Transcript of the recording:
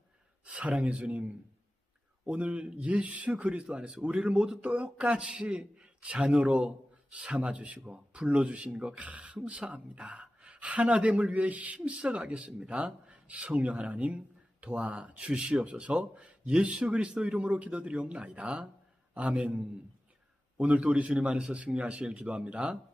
사랑의 주님, 오늘 예수 그리스도 안에서 우리를 모두 똑같이 자녀로 삼아주시고 불러주신 거 감사합니다. 하나됨을 위해 힘써가겠습니다. 성령 하나님 도와주시옵소서. 예수 그리스도 이름으로 기도드리옵나이다. 아멘. 오늘도 우리 주님 안에서 승리하시길 기도합니다.